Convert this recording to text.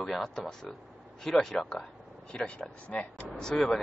表現合ってます？ひらひらか。ひらひらですね。そういえばね。